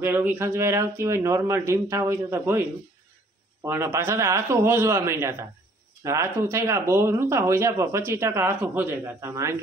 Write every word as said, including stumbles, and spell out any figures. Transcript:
રોગી ખંજવાળ આવતી હોય, નોર્મલ ઢીમઠા હોય તો તો ગોયરું, પણ પાછા તો હાથું હોજવા માંડ્યા હતા. હાથું થઈ ગયા બહુ નહોતા હોજ્યા, પણ પચીસ ટકા હાથું હોજાઈ ગયા હતા. આમ.